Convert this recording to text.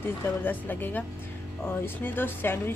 ही ज़बरदस्त लगेगा। और इसमें तो सैंडविच।